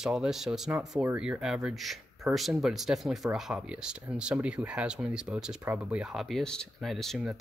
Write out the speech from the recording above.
Install this, so it's not for your average person, but it's definitely for a hobbyist. And somebody who has one of these boats is probably a hobbyist, and I'd assume that.